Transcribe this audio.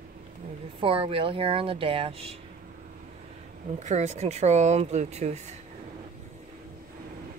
There's your four-wheel here on the dash. And cruise control and Bluetooth.